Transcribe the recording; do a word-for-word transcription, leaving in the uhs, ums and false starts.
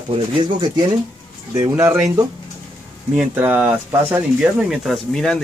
Por el riesgo que tienen de un arrendo mientras pasa el invierno y mientras miran.